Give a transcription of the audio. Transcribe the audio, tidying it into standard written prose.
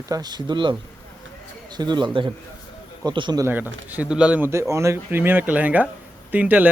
এটা সিঁদুরলাল, সিঁদুরলাল দেখেন কত সুন্দর লেহেঙ্গাটা। সিঁদুরলালের মধ্যে অনেক প্রিমিয়াম একটা লেহেঙ্গা, তিনটা।